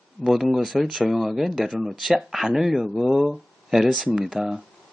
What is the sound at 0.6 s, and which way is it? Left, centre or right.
Speech, centre.